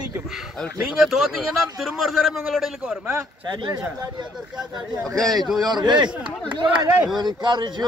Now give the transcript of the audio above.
நீங்க தோத்தீங்கன்னா திரும்ப ஒரு தரம் உங்களோட இழுக்க வருமா? Okay, do your best. We will encourage you.